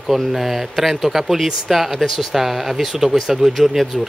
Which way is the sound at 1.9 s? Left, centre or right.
Centre.